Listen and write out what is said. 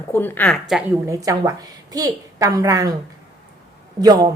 คุณอาจจะอยู่ในจังหวะที่กำลัง ยอม